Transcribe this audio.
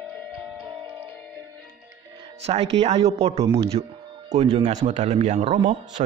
Saiki ayo padha munjuk. Kunjung asma dalem Yang Rama.